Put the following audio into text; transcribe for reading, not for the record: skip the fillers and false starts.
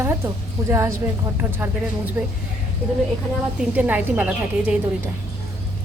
হয় তো পূজা আসবে, ঘর ঠর ঝাড় দেবে, মুছবে, এই জন্য এখানে আমার তিনটে নাইটি মেলা থাকে, এই যে এই দড়িটা।